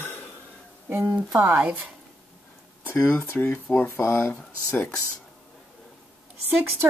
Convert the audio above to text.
In 5. 2, 3, 4, 5, 6. 6.